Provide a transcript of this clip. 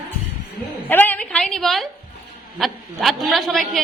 এবার আমি খাইনি বল, আর তোমরা সবাই খেয়ে।